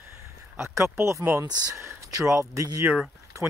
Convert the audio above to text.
A couple of months throughout the year